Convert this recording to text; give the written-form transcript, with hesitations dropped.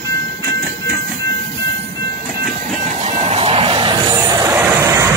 (no speech)